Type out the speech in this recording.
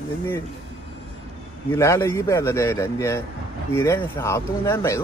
你来了一辈子这人间，你连好东南北。